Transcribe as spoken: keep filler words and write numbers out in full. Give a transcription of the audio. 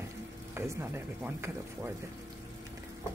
because not everyone could afford it.